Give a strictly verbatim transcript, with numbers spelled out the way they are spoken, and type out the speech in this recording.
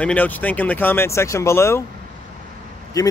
Let me know what you think in the comment section below. Give me